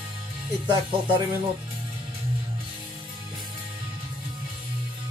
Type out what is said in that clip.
И так 1,5 минуты.